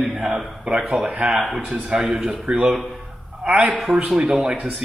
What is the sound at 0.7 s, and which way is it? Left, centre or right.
Speech, right.